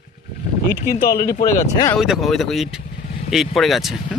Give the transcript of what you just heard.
ইট কিন্তু অলরেডি পড়ে গেছে। হ্যাঁ, ওই দেখো, ওই দেখো, ইট পড়ে গেছে।